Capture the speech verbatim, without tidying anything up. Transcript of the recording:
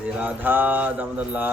Radha Damodar.